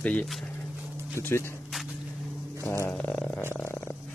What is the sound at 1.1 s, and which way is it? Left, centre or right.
Speech, left.